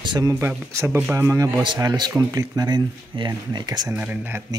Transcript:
Sa baba mga boss, halos complete na rin. Ayan, naikasa na rin lahat ni.